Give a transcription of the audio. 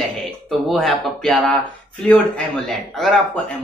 है, तो वो है आपका प्यारा फ्लूइड एमोलेड। अगर आपको